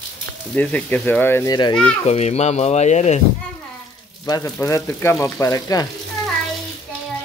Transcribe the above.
Dice que se va a venir a vivir con mi mamá, ¿vaya? Ajá. Vas a pasar tu cama para acá. Ajá.